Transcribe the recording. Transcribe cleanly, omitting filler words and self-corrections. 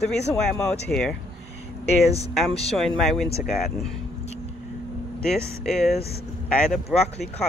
The reason why I'm out here is I'm showing my winter garden. This is either broccoli,